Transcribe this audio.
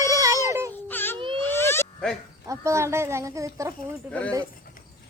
അപ്പൊ ദാണ്ടെ ഞങ്ങൾക്ക് ഇത്ര പൂ കിട്ടിയിട്ടുണ്ട്.